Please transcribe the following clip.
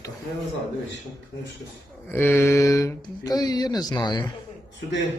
Так, ну я не знаю, дивись, ще щось. Та я не знаю. Сюди.